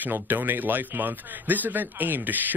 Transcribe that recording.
Donate Life Month, this event aimed to show